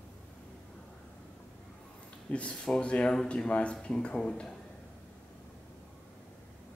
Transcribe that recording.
It's 40 device pin code.